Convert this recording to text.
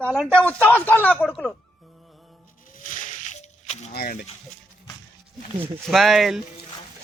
అంటే ఉత్సవాసుకోవాలి నా కొడుకులు. ఆగండి. స్మైల్.